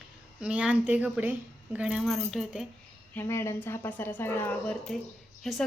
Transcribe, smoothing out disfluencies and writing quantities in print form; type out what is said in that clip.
मी आणते कपडे, घड्या मारून ठेवते. ह्या मॅडमचा हा पसारा सगळा आवरते. हे.